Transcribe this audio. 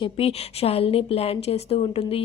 చెప్పి శాలిని ప్లాన్ చేస్తూ ఉంటుంది.